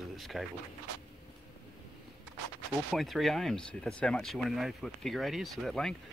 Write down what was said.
This cable. 4.3 ohms, if that's how much you want to know what figure eight is for that length.